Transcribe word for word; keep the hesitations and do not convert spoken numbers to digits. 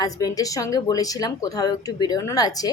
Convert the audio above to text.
হাজবেন্ডের সঙ্গে বলেছিলাম কোথাও একটু বেরোনোর আছে।